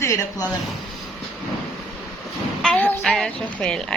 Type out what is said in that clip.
এটা খোলা যাবে। আয়াসও ফেল।